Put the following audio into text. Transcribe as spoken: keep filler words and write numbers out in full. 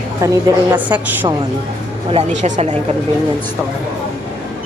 Kani diri nga section. Wala ni siya sa laing convenience store.